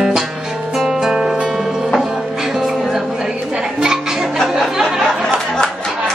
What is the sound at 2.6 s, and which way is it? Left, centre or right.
Music, centre.